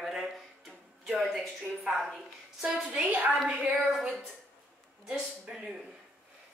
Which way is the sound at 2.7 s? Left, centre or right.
Right.